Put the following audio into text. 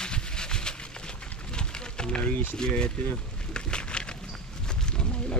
I not reach there yet, you know. No, man, we not